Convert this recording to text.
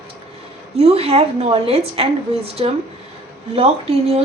You have knowledge and wisdom locked in your